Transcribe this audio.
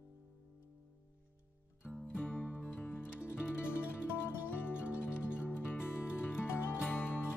(no speech)